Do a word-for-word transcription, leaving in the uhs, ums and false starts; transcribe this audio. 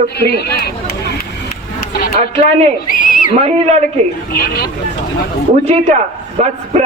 Free. అట్లానే మహిళలకి ఉచిత బస్.